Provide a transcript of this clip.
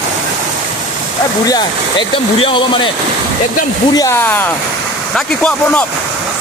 বঢ়িয়া, একদম বঢ়িয়া হ'ব মানে, একদম বঢ়িয়া। না কি কোৱা প্ৰণৱ?